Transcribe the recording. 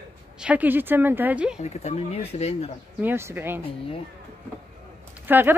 شحال كيجي الثمن هادي؟ هذه كتعمل 170 درهم. 170. اييه. فغير.